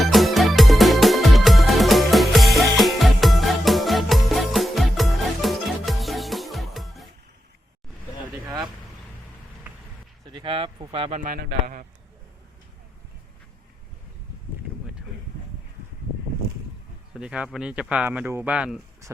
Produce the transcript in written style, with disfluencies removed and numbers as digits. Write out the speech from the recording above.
สวัสดีครับ สวัสดีครับภูฟ้าบ้านไม้นกดาวครับ มืด สวัสดีครับ วันนี้จะพามาดูบ้าน